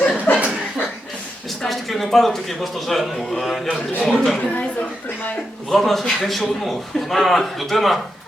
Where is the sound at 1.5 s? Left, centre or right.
Centre.